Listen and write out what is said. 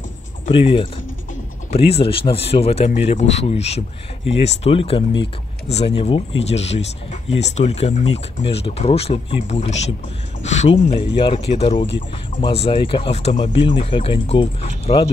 Привет. Призрачно все в этом мире бушующем. Есть только миг, за него и держись. Есть только миг между прошлым и будущим. Шумные яркие дороги, мозаика автомобильных огоньков радует.